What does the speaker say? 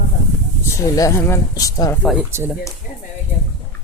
Şöyle hemen şu tarafa geçelim.